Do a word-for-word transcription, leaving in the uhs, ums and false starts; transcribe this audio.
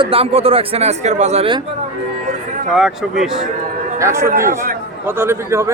দাম কত রাখছেন আজকের বাজারে? একশো বিশ। একশো বিশ। কত হলে বিক্রি হবে?